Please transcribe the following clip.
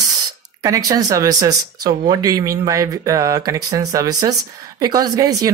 Connection services. So what do you mean by connection services? Because guys,